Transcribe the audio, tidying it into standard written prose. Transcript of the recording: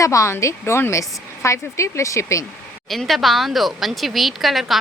బాగుంది, don't miss. 550 plus shipping. ఎంత బాగుందో, మంచి వీట్ కలర్.